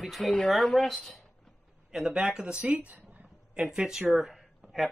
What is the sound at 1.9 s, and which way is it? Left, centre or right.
Speech, centre.